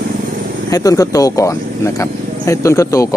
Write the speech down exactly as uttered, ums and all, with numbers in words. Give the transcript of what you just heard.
ให้ต้นเขาโตก่อนนะครับ ให้ต้นเขาโตก่อน